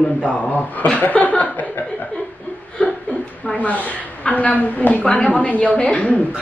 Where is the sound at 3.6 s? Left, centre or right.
Left.